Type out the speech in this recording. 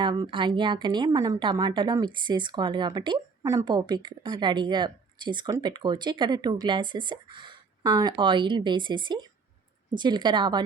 అయ్యాకనే మనం టమాటాలో మిక్స్ చేసుకోవాలి కాబట్టి మనం పోపు రెడీగా చేసుకొని పెట్టుకోవచ్చు. ఇక్కడ 2 గ్లాసెస్ ఆయిల్ వేసేసి జీలకర్ర ఆవాలు.